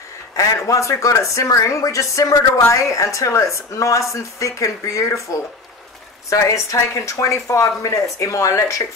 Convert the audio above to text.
And once we've got it simmering, we just simmer it away until it's nice and thick and beautiful. So it's taken 25 minutes in my electric